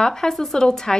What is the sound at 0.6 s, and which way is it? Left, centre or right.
Speech, left.